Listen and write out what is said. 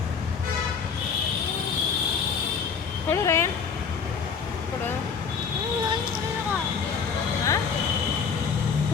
ಕೊಡು ರಯನ್, ಕೊಡು. ಹಾಂ.